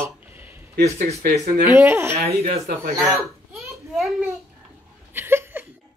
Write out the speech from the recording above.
He just stick his face in there? Yeah. Yeah, he does stuff like that.